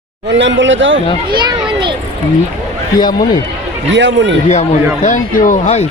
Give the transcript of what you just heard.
তোমার নাম বলে দাও। Riyamoni. Riyamoni. Riyamoni. Riyamoni, thank you. Hi.